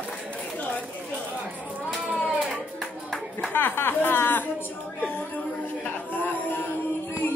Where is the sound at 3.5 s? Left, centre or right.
Left.